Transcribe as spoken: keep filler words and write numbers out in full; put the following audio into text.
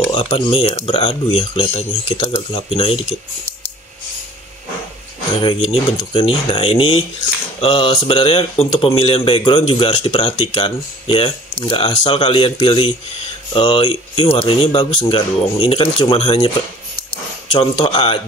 Apa namanya ya, beradu ya kelihatannya. Kita agak gelapin aja dikit. Nah, kayak gini bentuknya nih. Nah, ini uh, sebenarnya untuk pemilihan background juga harus diperhatikan ya. Nggak asal kalian pilih uh, ini warnanya bagus, enggak dong. Ini kan cuman hanya contoh aja.